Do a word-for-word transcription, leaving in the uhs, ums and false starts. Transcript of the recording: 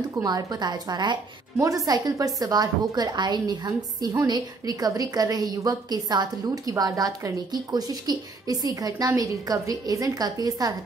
कुमार बताया जा रहा है। मोटरसाइकिल पर सवार होकर आए निहंग सिंहों ने रिकवरी कर रहे युवक के साथ लूट की वारदात करने की कोशिश की। इसी घटना में रिकवरी एजेंट का तेजधार।